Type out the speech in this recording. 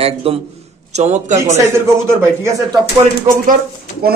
একদম চমৎকার বিগ সাইজের কবুতর ভাই, ঠিক আছে, টপ কোয়ালিটির কবুতর, কোনো।